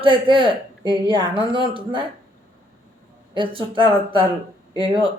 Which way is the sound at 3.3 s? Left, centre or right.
Right.